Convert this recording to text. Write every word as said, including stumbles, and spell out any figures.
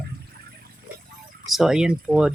So ayan po.